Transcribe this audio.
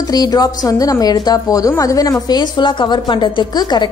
3 drops வந்து நம்ம எடுத்தால் போதும். அதுவே நம்ம ஃபேஸ் ஃபுல்லாக கவர் பண்ணுறதுக்கு கரெக்டாக.